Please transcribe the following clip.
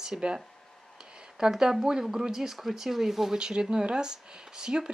Себя. Когда боль в груди скрутила его в очередной раз, Сью.